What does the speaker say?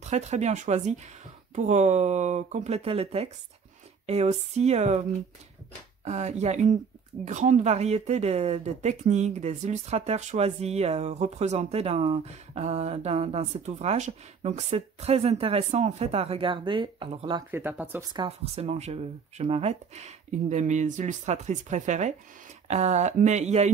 Très très bien choisis pour compléter le texte. Et aussi, il y a une grande variété de techniques, des illustrateurs choisis, représentés dans cet ouvrage. Donc c'est très intéressant en fait à regarder. Alors là, Kwieta Pacowska, forcément je m'arrête, une de mes illustratrices préférées. Mais il y a